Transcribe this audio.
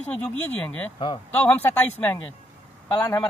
में जोगिए जी आएंगे। हाँ। तो हम 27 में आएंगे। प्लान हमारा।